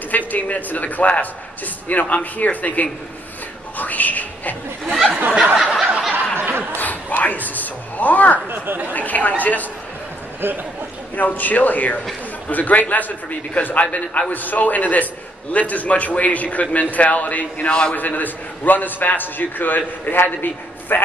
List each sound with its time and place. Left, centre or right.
0.3 s a man's voice: left
4.8 s speech: centre
5.6 s snicker: centre
6.3 s laughter: right
6.8 s a sound: left
8.5 s speech: right
8.9 s a man's voice: left
10.4 s speech: right
11.1 s a man's voice: left
17.6 s a man's voice: left
17.9 s a man's voice: left